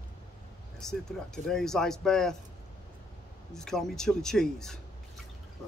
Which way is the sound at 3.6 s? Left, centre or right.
Centre.